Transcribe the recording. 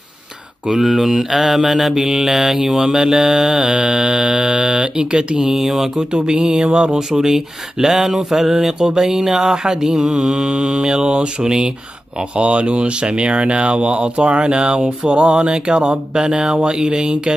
كل آمن بالله وملائكته وكتبه ورسله لا نفرق بين أحد من رسله وقالوا سمعنا وأطعنا غفرانك ربنا وإليك.